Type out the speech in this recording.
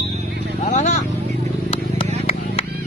Tama na.